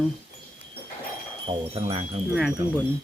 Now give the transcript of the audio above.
เขาทั้งล่างทั้งบน ทั้งล่างทั้งบน